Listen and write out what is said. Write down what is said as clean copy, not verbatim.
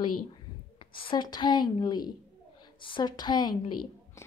Certainly, certainly.